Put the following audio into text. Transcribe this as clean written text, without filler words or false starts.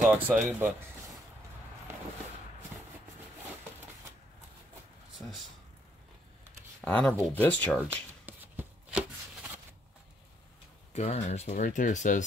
All excited, but what's this? Honorable discharge. Garner's, but right there it says